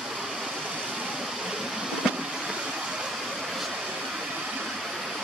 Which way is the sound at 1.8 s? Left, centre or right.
Right.